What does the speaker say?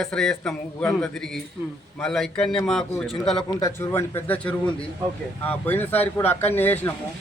దసరా చేస్తాము ఊరంతా తిరిగి. మళ్ళీ ఇక్కడనే మాకు చింతలకుంట చెరువు అని పెద్ద చెరువు ఉంది. పోయినసారి కూడా అక్కడనే వేసినాము.